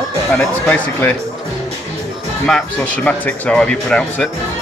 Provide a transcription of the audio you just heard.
And it's basically maps or schematics, however you pronounce it.